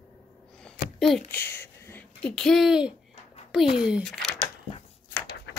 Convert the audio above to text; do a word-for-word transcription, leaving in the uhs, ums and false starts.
Üç, iki, bir.